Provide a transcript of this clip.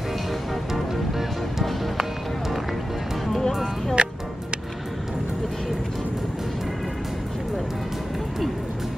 He almost killed her, but she lived.